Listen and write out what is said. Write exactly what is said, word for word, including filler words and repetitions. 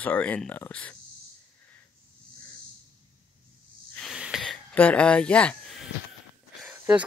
Are in those. But, uh, yeah. Just